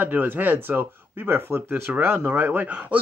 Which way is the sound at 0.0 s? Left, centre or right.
Right.